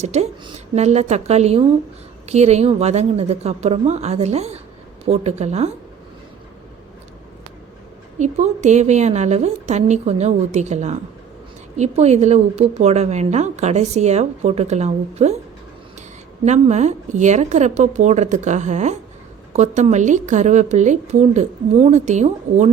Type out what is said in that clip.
வச்சுட்டு நல்லா தக்காளியும் கீரையும் வதங்கினதுக்கு அப்புறமா அதில் போட்டுக்கலாம். இப்போது தேவையான அளவு தண்ணி கொஞ்சம் ஊற்றிக்கலாம். இப்போது இதில் உப்பு போட வேண்டாம், கடைசியாக போட்டுக்கலாம் உப்பு. நம்ம இறக்குறப்ப போடுறதுக்காக கொத்தமல்லி, கருவேப்பிள்ளை, பூண்டு மூணுத்தையும் ஒன்று.